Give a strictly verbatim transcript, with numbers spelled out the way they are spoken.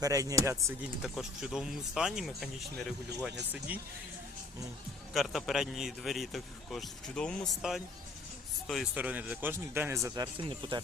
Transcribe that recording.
Передній ряд сидінь також в чудовому стані, механічне регулювання сидінь. М, Карта передньої двері також в чудовому стані. З тої сторони також ніде не затерти, не потерти.